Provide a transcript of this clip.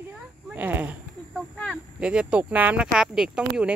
เออ ตกน้ำ เดี๋ยวจะตกน้ำนะครับ เด็กต้องอยู่ใน